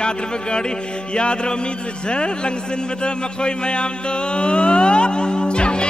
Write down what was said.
ꯌꯥꯗ꯭ꯔꯕ ꯒꯥꯔꯤ, ꯌꯥꯗ꯭ꯔꯕ ꯃꯤꯗꯨ ꯖꯔ ꯂꯪꯁꯤꯟꯕꯗ ꯃꯈꯣꯏ ꯃꯌꯥꯝꯗꯣ।